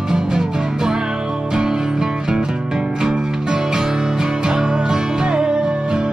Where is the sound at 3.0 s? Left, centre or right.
Centre.